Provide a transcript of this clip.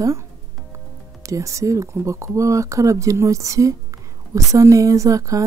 Bien sûr ugomba kuba wakarabye intoki, usa neza kandi.